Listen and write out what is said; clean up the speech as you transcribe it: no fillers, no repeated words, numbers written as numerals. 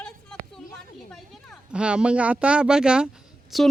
मग चूल मांडली पाहिजे ना. हां, मग आता बघा चूल.